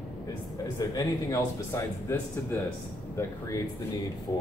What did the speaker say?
Is there anything else besides this to this that creates the need for